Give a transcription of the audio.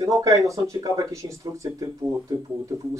No okej, no są ciekawe jakieś instrukcje typu.